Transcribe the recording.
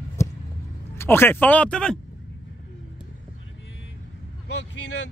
Okay, follow up, Devin. Go, Keenan.